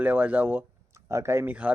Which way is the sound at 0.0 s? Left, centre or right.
Right.